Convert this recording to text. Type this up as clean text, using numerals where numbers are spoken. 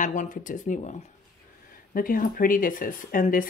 Had one for Disney World. Look at how pretty this is. And this